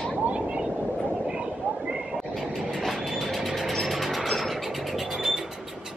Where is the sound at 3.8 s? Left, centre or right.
Centre.